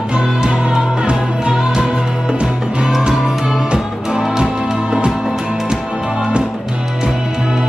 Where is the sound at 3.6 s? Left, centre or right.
Right.